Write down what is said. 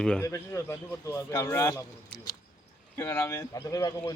বেশি শয়তানি করতে পারবে। ক্যামেরাম্যান।